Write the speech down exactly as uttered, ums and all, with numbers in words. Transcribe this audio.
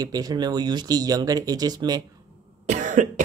Patient में वो usually younger edges में।